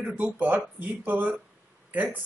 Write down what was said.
Into two part, e power x.